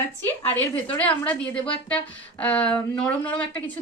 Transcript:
আর এর ভেতরে আমরা দিয়ে দেবো একটা নরম নরম একটা কিছু।